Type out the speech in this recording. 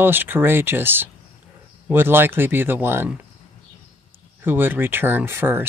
Most courageous would likely be the one who would return first.